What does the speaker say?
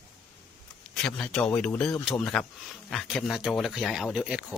แคปหน้าจอไว้ดูเริ่มชมนะครับอ่ะแคปหน้าจอแล้วขยายเอาเดี๋ยวเอสขอ